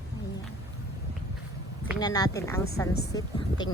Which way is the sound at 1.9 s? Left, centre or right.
Centre.